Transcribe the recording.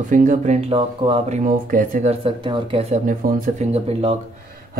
तो fingerprint lock को आप रिमूव कैसे कर सकते हैं और कैसे अपने फ़ोन से फिंगरप्रिंट लॉक।